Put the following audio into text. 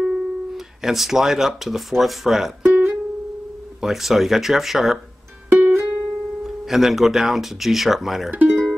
and slide up to the 4th fret, like so. You got your F sharp, and then go down to G sharp minor.